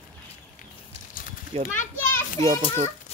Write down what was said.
ইয়াত দিয়াৰ পাছত।